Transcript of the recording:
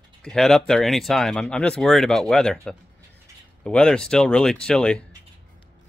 Head up there anytime. I'm just worried about weather. The weather's still really chilly.